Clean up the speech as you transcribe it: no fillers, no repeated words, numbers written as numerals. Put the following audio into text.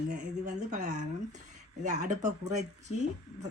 இது வந்து பலகாரம். இதை அடுப்பை குறைச்சி.